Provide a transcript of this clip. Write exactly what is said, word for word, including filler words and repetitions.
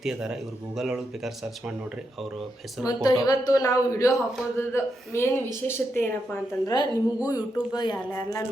ಅದಾರ ಇವ್ರು. ಗೂಗಲ್ ಒಳಗೆ ಬೇಕಾದ್ರೆ ಸರ್ಚ್ ಮಾಡಿ ನೋಡ್ರಿ ಅವ್ರ ಹೆಸರು. ಮತ್ತು ಇವತ್ತು ನಾವು ವಿಡಿಯೋ ಹಾಕೋದ ಮೇನ್ ವಿಶೇಷತೆ ಏನಪ್ಪಾ ಅಂತಂದ್ರೆ, ನಿಮಗೂ ಯೂಟ್ಯೂಬ್ ಯಾರೆಲ್ಲ.